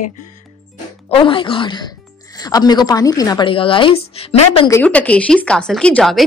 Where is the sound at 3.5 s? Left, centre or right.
Left.